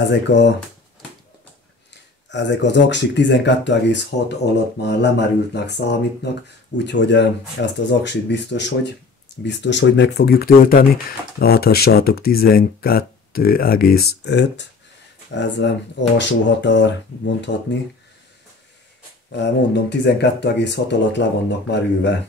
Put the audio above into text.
Ezek az aksik 12,6 alatt már lemerültnek számítnak, úgyhogy ezt az aksit biztos, hogy meg fogjuk tölteni. Láthassátok, 12,5, ez alsó határ mondhatni. Mondom, 12,6 alatt le vannak merülve.